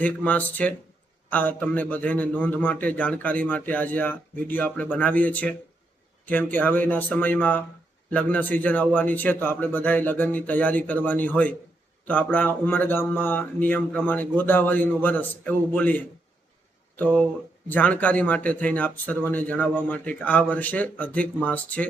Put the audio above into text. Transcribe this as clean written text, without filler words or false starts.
અધિક માસ છે. આ તમને બધાને નોંધ માટે, જાણકારી માટે આજે આ વિડીયો આપણે બનાવીએ છીએ. કેમ કે હવેના સમયમાં લગ્ન સિઝન આવવાની છે, તો આપણે બધાએ લગ્નની તૈયારી કરવાની હોય, તો આપણા ઉમરગામમાં નિયમ પ્રમાણે ગોદાવરીનું વરસ એવું બોલીએ, તો જાણકારી માટે થઈને આપ સર્વને જણાવવા માટે કે આ વર્ષે અધિક માસ છે.